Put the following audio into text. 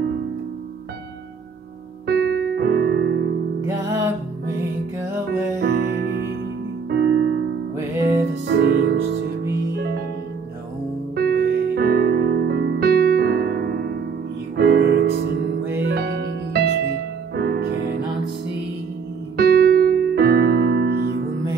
God will make a way where there seems to be no way. He works in ways we cannot see. He will make